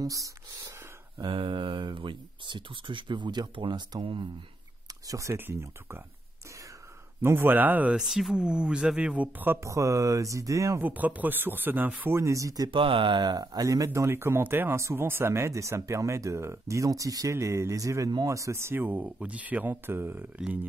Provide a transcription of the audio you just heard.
Oui, c'est tout ce que je peux vous dire pour l'instant sur cette ligne en tout cas. Donc voilà, si vous avez vos propres idées, hein, vos propres sources d'infos, n'hésitez pas à les mettre dans les commentaires. Hein. Souvent ça m'aide et ça me permet d'identifier les événements associés aux différentes lignes.